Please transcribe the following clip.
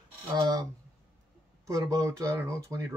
Put about, I don't know, 20